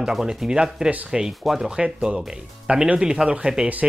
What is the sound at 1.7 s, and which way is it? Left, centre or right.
Speech, centre.